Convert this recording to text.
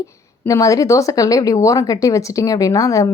இந்த மாதிரி தோசைக்கல்லே இப்படி ஓரம் கட்டி வச்சிட்டிங்க அப்படின்னா அந்த